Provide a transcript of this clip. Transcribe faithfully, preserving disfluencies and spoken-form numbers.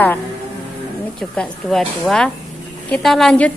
Ini juga dua puluh dua. Kita lanjut.